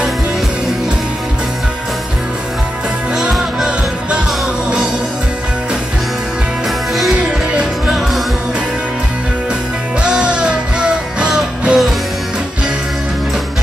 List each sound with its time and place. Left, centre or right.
3.2 s music: centre
7.0 s music: centre
10.0 s music: centre